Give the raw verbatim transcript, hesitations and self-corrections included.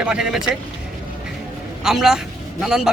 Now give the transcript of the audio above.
মাঠে নেমেছে। আমরা নানানভাবে।